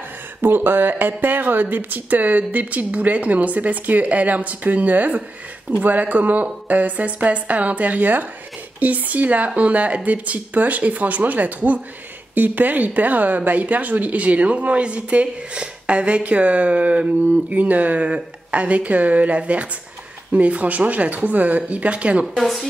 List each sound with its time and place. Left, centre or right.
0.4 s speech: right